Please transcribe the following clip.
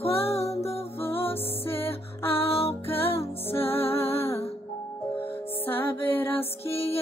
Quando você alcançar, saberás que.